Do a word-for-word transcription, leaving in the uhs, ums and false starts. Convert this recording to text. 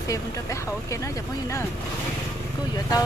Phim cho bé hậu kia nó cho bao nhiêu nữa. Cô vừa tao.